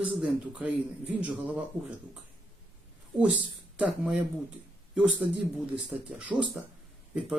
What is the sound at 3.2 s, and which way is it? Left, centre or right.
Speech, centre.